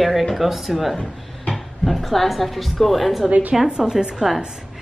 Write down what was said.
Eric goes to a class after school, and so they canceled his class.